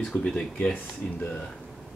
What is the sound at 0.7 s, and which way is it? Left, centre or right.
Speech, left.